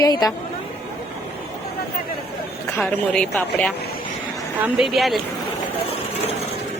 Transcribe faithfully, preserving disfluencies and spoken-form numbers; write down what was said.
इथं खारमुरे, पापड्या, आंबे बी आले.